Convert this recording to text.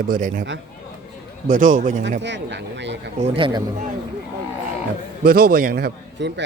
เบอร์ใดนะครับ เบอร์โทรเบอร์หยังนะครับ แท่งหลังไม่ครับ โอ้แท่งกันเลยครับเบอร์โทรเบอร์หยังนะครับ 08